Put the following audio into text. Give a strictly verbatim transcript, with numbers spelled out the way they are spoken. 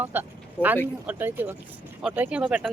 നോക്കാം. അന്ന് ഓട്ടോയ്ക്ക് പോവാം. ഓട്ടോയ്ക്ക് ആകുമ്പോൾ പെട്ടെന്ന്.